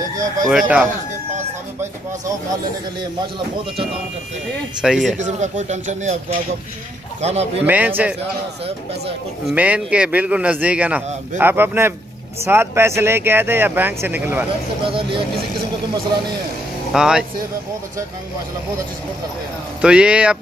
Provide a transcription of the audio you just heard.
क्वेटा। उसके पास, सामिर भाई के पास आओ माल लेने के लिए, माशाल्लाह बहुत अच्छा काम करते हैं। सही है। किसी किस्म का कोई टेंशन नहीं आपको, आपका खाना पीना मेन से पैसा है, कुछ मेन के बिल्कुल नज़दीक है ना। हाँ, आप अपने साथ पैसे लेके आए थे या बैंक से निकलवा? बैंक से पैसा लिया, किसी किस्म का कोई मसला नहीं है। हाँ। सेफ है, बहुत अच्छा काम, माशाल्लाह बहुत अच्छी सपोर्ट करते हैं। तो ये।